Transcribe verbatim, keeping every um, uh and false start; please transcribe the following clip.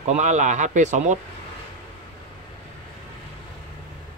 Có mã là H P sáu mốt.